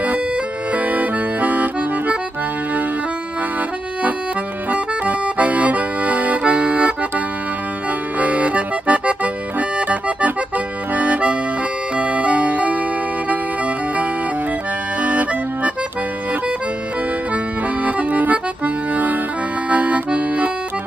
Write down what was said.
(no speech)